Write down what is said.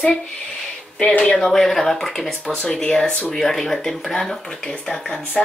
Pero ya no voy a grabar porque mi esposo hoy día subió arriba temprano porque está cansado.